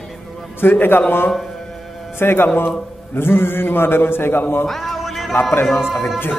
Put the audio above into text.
C'est également le jour du jugement dernier, c'est également la présence avec Dieu.